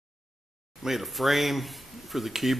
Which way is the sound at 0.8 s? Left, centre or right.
Centre.